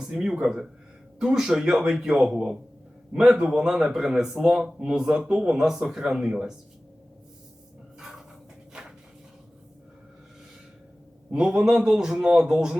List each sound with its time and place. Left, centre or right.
0.0 s a man's voice: centre
7.9 s a sound: centre
11.3 s speech: centre